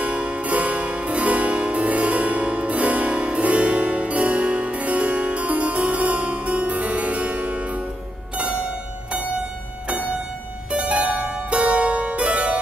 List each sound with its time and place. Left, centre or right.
0.0 s music: right
10.7 s harpsichord: right